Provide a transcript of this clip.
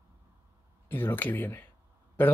Y de lo que viene.